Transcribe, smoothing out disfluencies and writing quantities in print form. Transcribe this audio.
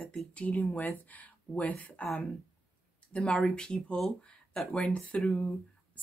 That they're dealing with the Maori people that went through.